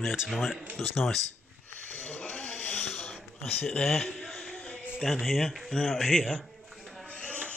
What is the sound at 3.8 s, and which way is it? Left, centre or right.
Speech, centre.